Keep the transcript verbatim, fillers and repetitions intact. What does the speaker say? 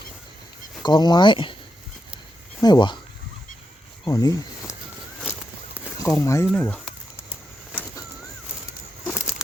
กองไม้ ไหนวะ อ๋อนี่ กองไม้อยู่ไหนวะ